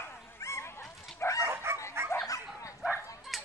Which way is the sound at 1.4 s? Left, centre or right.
Right.